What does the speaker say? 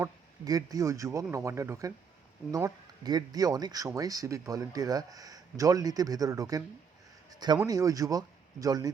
North gate দিয়ে ওই যুবক নবান্নে ঢোকেন। নর্থ গেট দিয়ে অনেক সময় সিভিক ভলেন্টিয়াররা জল নিতে ভেতরে ঢোকেন। তেমনই ওই যুবক জল নিতে।